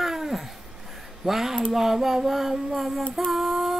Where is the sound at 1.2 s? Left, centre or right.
Centre.